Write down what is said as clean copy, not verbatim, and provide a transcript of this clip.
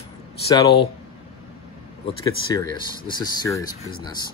Settle. Let's get serious. This is serious business.